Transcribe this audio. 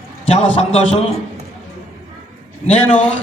చాలా సంతోషం. నేను.